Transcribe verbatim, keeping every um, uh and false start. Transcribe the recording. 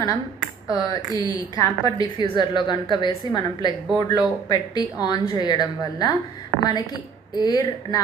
మనం ఈ క్యాంపర్ డిఫ్యూజర్లో కనుక వేసి మనం ప్లగ్ బోర్డ్లో పెట్టి ఆన్ చేయడం వల్ల మనకి ఎయిర్.